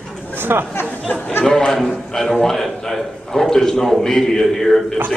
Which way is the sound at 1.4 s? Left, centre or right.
Centre.